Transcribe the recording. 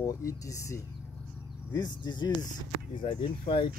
Or etc. This disease is identified.